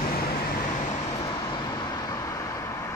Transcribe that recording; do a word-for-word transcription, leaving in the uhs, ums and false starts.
(no speech)